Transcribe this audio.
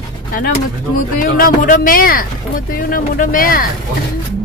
À nó một túi nó một đôi mẹ, một túi nó một đôi mẹ.